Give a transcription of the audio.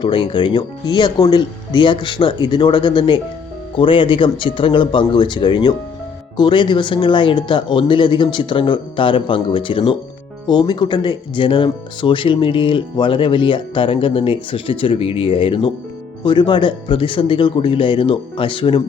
തുടങ്ങിക്കഴിഞ്ഞു. ഈ അക്കൗണ്ടിൽ ദിയാകൃഷ്ണ ഇതിനോടകം തന്നെ കുറേയധികം ചിത്രങ്ങളും പങ്കുവച്ചു കഴിഞ്ഞു. കുറേ ദിവസങ്ങളായി എടുത്ത ഒന്നിലധികം ചിത്രങ്ങൾ താരം പങ്കുവച്ചിരുന്നു. ഓമിക്കുട്ടന്റെ ജനനം സോഷ്യൽ മീഡിയയിൽ വളരെ വലിയ തരംഗം തന്നെ സൃഷ്ടിച്ചൊരു വീഡിയോ ആയിരുന്നു. ഒരുപാട് പ്രതിസന്ധികൾക്കൊടുവിലായിരുന്നു അശ്വിനും.